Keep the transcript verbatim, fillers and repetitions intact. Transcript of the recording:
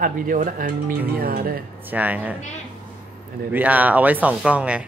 อัดวิดีโอได้อ่ะมี วี อาร์ ด้วย ใช่ฮะ เดี๋ยว วี อาร์ เอาไว้ส่องกล้องไง